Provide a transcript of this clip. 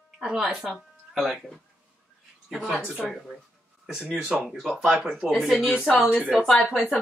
I don't like the song. I like it. You concentrate on me. It's a new song. It's got 5.4 million. It's a new song. It's got 5.7.